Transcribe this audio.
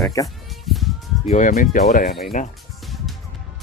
Acá. Y obviamente ahora ya no hay nada.